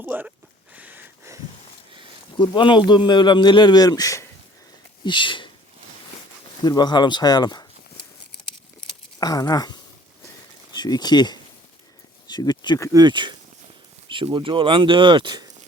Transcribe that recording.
Kurban olduğum Mevlam neler vermiş. İş. Bir bakalım sayalım. Ana. Şu iki. Şu küçük üç. Şu koca olan dört.